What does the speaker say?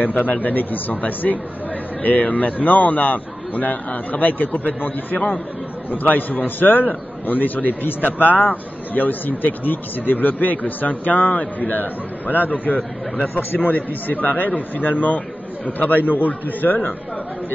Même pas mal d'années qui se sont passées. Et maintenant, on a un travail qui est complètement différent. On travaille souvent seul, on est sur des pistes à part. Il y a aussi une technique qui s'est développée avec le 5-1, et puis là, voilà, donc on a forcément des pistes séparées. Donc finalement, on travaille nos rôles tout seul.